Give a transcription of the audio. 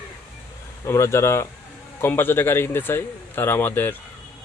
আমরা যারা কম বাজেটে গাড়ি কিনতে চাই, তারা আমাদের।